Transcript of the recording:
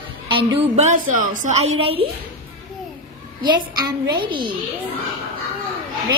And do puzzle. So are you ready? Yes, I'm ready.